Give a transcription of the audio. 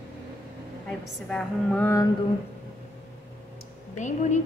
Aí você vai arrumando. Bem bonitinho.